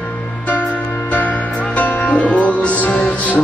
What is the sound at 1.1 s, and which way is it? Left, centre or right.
Music, left.